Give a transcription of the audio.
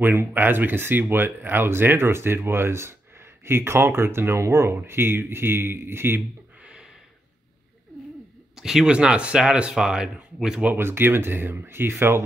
When, as we can see, what Alexandros did was he conquered the known world. He was not satisfied with what was given to him. He felt